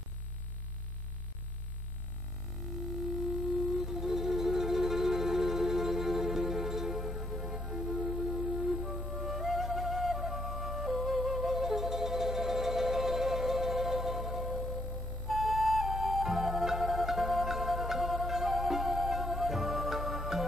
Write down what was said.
(no speech)